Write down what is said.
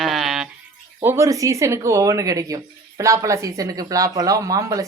ஒவ்வொரு சீசனுக்கு ஒவ்வொன்று கிடைக்கும். பலாப்பழ சீசனுக்கு பலாப்பழம், மாம்பழ.